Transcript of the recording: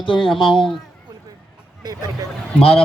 હતું એમાં હું મારા.